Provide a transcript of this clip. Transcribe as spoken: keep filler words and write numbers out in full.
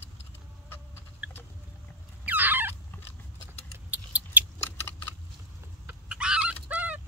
(no speech)